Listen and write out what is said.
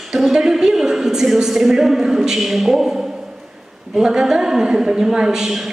Трудолюбивых и целеустремленных учеников, благодарных и понимающих.